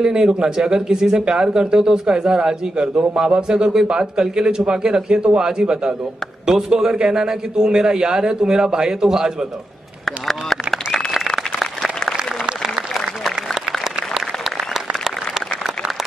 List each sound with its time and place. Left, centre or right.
0.0 s a man's voice: centre
10.0 s a sound: centre
11.1 s applause: centre
13.7 s applause: centre